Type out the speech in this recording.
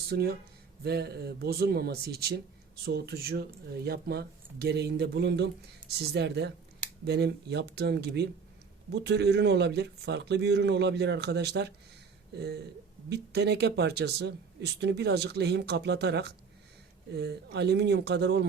Isınıyor ve bozulmaması için soğutucu yapma gereğinde bulundum. Sizler de benim yaptığım gibi bu tür ürün olabilir, farklı bir ürün olabilir arkadaşlar. Bir teneke parçası üstünü birazcık lehim kaplatarak alüminyum kadar olmaması.